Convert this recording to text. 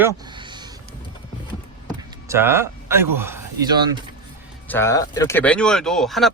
자, 아이고, 이전, 자, 이렇게 매뉴얼도 하나.